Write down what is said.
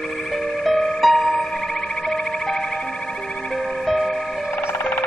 (no speech)